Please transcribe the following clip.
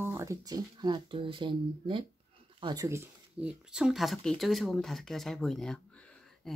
어딨지? 하나, 둘, 셋, 넷. 아, 저기 총 5개. 이쪽에서 보면 5개가 잘 보이네요. 네.